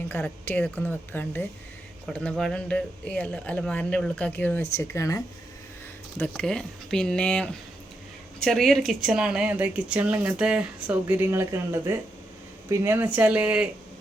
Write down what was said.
Correct ചെയ്തൊക്കെ ഒന്ന് വെക്കാണ്ട് കൊടുന്ന പാടുണ്ട്. ഈ അലമാരന്റെ ഉള്ളിലേക്കാക്കി വെച്ചേക്കാണ് ഇതൊക്കെ. പിന്നെ ചെറിയൊരു കിച്ചണാണ്. അത് കിച്ചണിൽ ഇങ്ങനത്തെ സൗകര്യങ്ങളൊക്കെ ഉള്ളത്. പിന്നെയെന്ന് വെച്ചാൽ.